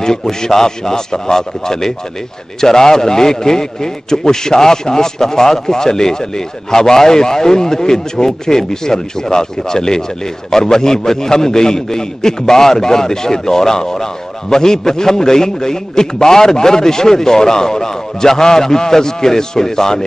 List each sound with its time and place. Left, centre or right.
0.0 s a man's voice: left